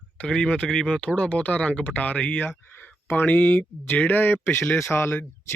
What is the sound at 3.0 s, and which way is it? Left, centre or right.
Speech, left.